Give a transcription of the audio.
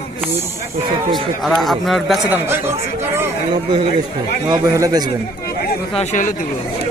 আর আপনার বেচা দাম কত? 90 হলে বেচবো। 90 হলে বেচবেন। 85 হলে দেবো।